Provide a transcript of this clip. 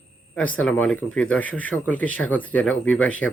আসসালামু আলাইকুম প্রিয় দর্শক, সকলকে স্বাগত জানাই অভিবাসী।